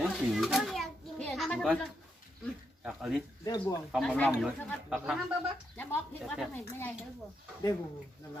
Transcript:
กิน พี่น้ำมัน ก่อน จากอะไร ได้บวง คำลำเลยครับ น้ำบอกพี่ว่าทำไมไม่ใหญ่เด้อบัว ได้บวงน้ำ